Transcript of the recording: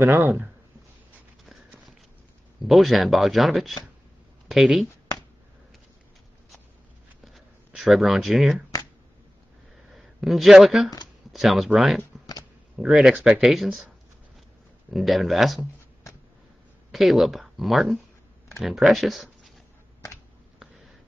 On. Bojan Bogdanovic, KD, Troy Brown Jr., Angelica, Thomas Bryant, Great Expectations, Devin Vassell, Caleb Martin, and Precious.